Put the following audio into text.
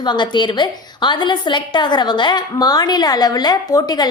தேர்வு. அதுல செலக்ட் ஆகிறவங்க மாநில அளவுல போட்டிகள்.